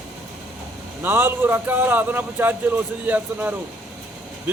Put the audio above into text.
4 రకాల అదనపు ఛార్జీలు వసూలు చేస్తున్నారు.